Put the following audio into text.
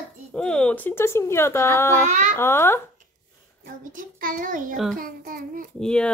어, 진짜 신기하다. 아? 여기 색깔로 이렇게 한 다음에. 이야.